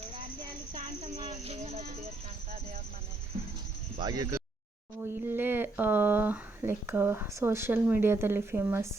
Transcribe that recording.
ಇಲ್ಲೇ like social ಮೀಡಿಯಾದಲ್ಲಿ famous.